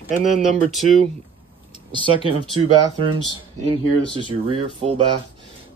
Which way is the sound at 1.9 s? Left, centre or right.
Centre.